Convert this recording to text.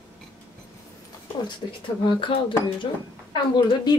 Ortadaki tabağı kaldırıyorum. Ben burada bir